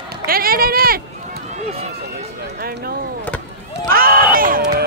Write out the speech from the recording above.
In. I know.